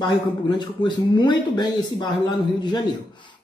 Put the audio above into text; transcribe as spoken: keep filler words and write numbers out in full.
Bairro Campo Grande, que eu conheço muito bem esse bairro lá no Rio de Janeiro.